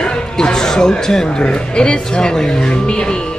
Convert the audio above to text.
It's so tender. It is tender, meaty.